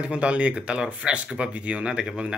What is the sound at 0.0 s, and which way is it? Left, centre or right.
Speech, right.